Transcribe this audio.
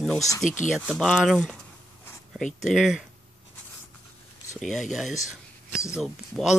No sticky at the bottom. Right there. So yeah, guys, this is the wallet.